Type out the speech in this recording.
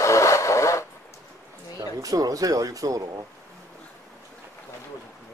자, 육성을 하세요, 육성으로.